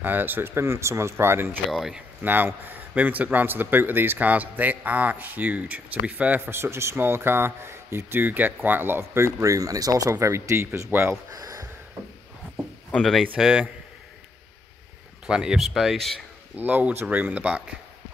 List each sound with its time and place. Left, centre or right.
0.0 s speech: right
1.7 s speech: centre
2.2 s a man's voice: right
6.4 s speech: right
11.3 s a sound: right
13.4 s speech: centre
15.2 s speech: centre
16.5 s a man's voice: right